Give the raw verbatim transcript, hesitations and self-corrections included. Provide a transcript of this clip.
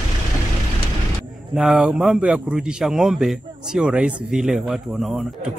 Na mambo ya kurudisha ng'ombe sio rahisi vile watu wanaona.